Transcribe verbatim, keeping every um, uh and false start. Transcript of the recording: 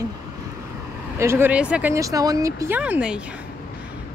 Я же говорю, если, конечно, он не пьяный.